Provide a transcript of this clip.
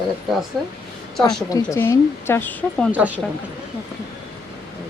একটা আছে 450। চেইন 450 টাকা। ওকে।